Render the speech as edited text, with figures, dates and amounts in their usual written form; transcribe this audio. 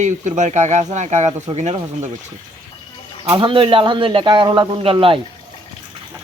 উত্তর বাড়ির কাকা আছে না, কাকা তো সকিনারও পছন্দ করছে। আলহামদুলিল্লাহ আলহামদুলিল্লাহ, কাকার হলা কোন গেল।